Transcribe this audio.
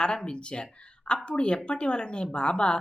ప్రారంభించారు. అప్పుడు ఎప్పటి వలనే బాబా.